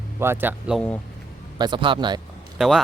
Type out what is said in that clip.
ว่าจะลง ไปสภาพไหน แต่ว่า